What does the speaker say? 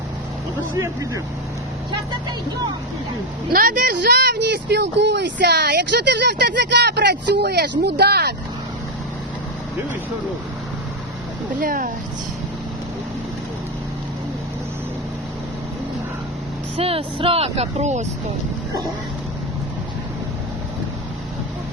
Отошли от меня! Сейчас отойдем, блядь. На державній спілкуйся, якщо ти вже в ТЦК працюєш, мудак. Дивись, що робить. Блять. Це срака просто.